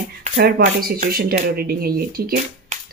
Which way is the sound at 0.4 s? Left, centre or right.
Right.